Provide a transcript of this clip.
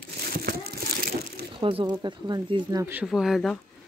3.99. شوفوا هذا.